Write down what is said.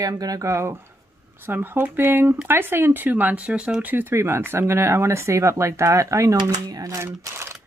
I'm gonna go. So I'm hoping, I say in 2 months or so, 2-3 months, I want to save up like that. I know me, and I'm